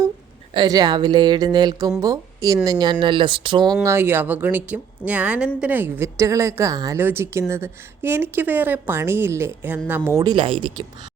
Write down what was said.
രാവിലെ എഴുന്നേൽക്കുമ്പോൾ ഇന്ന് ഞാൻ നല്ല സ്ട്രോങ്ങായി അവഗണിക്കും. ഞാനെന്തിനാ ഇവറ്റകളെയൊക്കെ ആലോചിക്കുന്നത്, എനിക്ക് വേറെ പണിയില്ലേ എന്ന മൂഡിലായിരിക്കും.